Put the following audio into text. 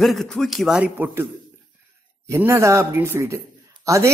இவருக்கு தூக்கி வாரி போட்டுது, என்னடா அப்படின்னு சொல்லிட்டு. அதே